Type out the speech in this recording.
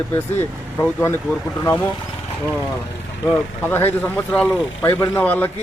చెప్పేసి ప్రభుత్వాన్ని కోరుకుంటున్నాము. 15 సంవత్సరాలు పైబడిన వాళ్ళకి.